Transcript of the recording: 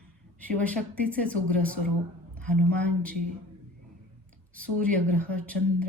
शिवशक्तीचेच उग्र स्वरूप हनुमानजी, सूर्यग्रह, चंद्र.